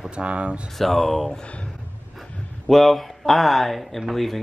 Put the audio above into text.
Times. So, well, I am leaving.